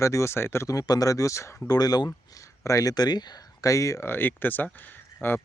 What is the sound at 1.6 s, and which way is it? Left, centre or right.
Speech, left.